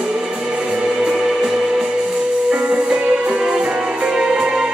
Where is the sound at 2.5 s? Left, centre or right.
Right.